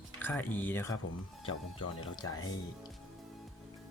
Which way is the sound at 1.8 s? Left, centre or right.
Left.